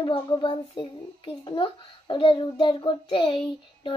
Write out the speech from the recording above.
ভগবান শ্রীকৃষ্ণ আমাদের উদ্ধার করতে এই।